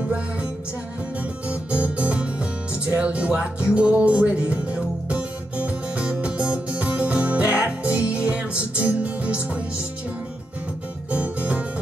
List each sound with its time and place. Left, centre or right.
1.5 s music: right
11.1 s music: right